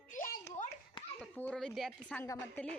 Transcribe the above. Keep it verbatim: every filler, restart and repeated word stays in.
ഇപ്പൊ പൂർവ്വ വിദ്യാർത്ഥി സംഗമത്തിൽ.